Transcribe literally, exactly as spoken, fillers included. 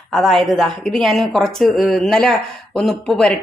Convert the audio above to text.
അതായത് ഇതാ, ഇത് ഞാൻ കുറച്ച് ഇന്നലെ ഒന്ന് ഉപ്പ് പുരട്ടി.